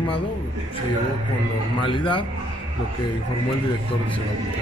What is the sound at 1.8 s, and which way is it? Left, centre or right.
Speech, centre.